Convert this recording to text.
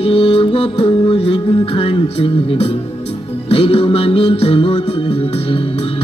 我不忍看着你，泪流满面折磨自己。